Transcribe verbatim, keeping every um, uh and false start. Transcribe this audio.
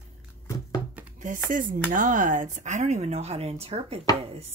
This is nuts. I don't even know how to interpret this.